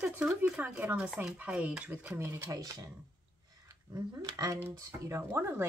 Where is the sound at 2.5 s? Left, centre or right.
Right.